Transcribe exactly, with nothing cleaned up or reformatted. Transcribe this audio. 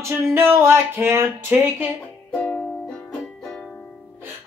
You know I can't take it?